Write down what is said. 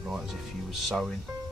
Right as if you were sewing.